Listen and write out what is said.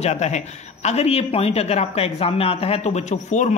जाता है। अगर ये पॉइंट अगर आपका एग्जाम में आता है तो बच्चों 4।